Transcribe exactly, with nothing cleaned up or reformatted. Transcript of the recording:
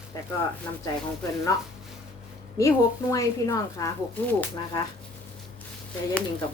แต่ก็น้ำใจของเพิ่นเนาะ มีหกหน่วยพี่น้องค่ะหกลูกนะคะ แต่ยายหนิงกับ